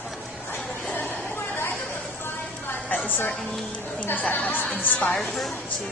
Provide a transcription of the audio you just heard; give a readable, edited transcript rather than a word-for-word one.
Is there any things that have inspired her to